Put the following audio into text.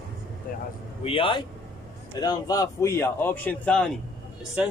وياي؟ إذا انضاف ويا option ثاني.